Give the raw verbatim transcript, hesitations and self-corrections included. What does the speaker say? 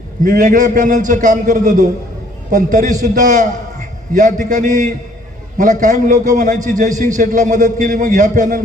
मी वेगळ्या पॅनलचं काम करत होतो, पण तरीसुद्धा या ठिकाणी मला कायम लोक म्हणायची, जयसिंग शेठला मदत केली, मग ह्या पॅनल.